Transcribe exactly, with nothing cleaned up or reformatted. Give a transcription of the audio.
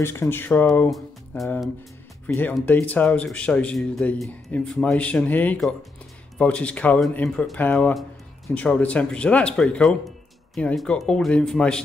Control. Um, if we hit on details, it shows you the information here. You've got voltage, current, input power, control the temperature. That's pretty cool. You know, you've got all the information.